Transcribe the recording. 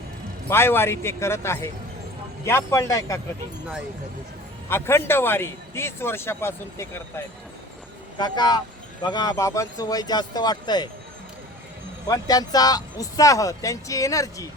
पायवारी ते करत आहे. गॅप पडलाय का कधी? नाही, कधीच. अखंड वारी 30 वर्षापासून ते करतायत. काका बघा, बाबांचं वय जास्त वाटतंय, पण त्यांचा उत्साह, त्यांची एनर्जी.